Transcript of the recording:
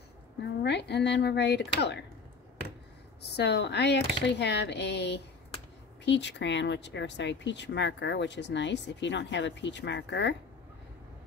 All right, and then we're ready to color. So I actually have a peach crayon, peach marker, which is nice. If you don't have a peach marker,